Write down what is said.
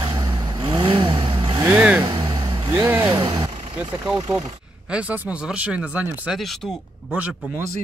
Je. Čuje se kao autobus. E, sad smo završili na zadnjem sedištu, Bože pomozi.